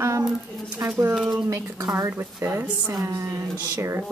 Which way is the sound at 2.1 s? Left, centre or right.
Right.